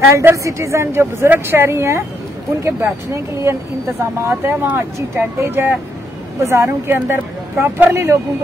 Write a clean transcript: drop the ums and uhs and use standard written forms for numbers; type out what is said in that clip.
Elder citizen जो बुजुर्ग शहरी हैं उनके बैठने के लिए इंतजाम है, वहाँ अच्छी टेंटेज है, बाजारों के अंदर प्रॉपरली लोगों को।